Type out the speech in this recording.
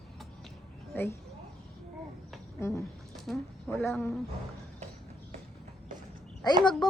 Ay. Walang. Ay, magba.